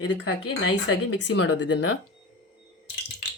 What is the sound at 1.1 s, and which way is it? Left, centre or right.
Speech, left.